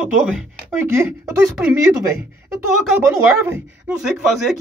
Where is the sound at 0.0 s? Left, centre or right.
Centre.